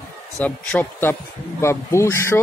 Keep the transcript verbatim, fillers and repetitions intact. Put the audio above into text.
Some chopped up babuscio.